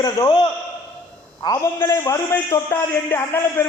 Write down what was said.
அவங்களை வறுமை தொட்டாது என்று அண்ணலம்.